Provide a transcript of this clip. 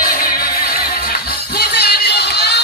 Put on your